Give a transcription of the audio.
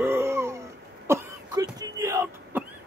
Континент.